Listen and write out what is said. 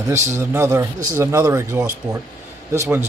This is another exhaust port. This one's